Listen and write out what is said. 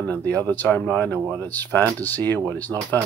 and the other timeline, and what is fantasy and what is not fantasy.